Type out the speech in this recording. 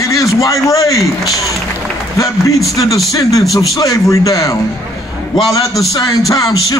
It is white rage that beats the descendants of slavery down, while at the same time shifting.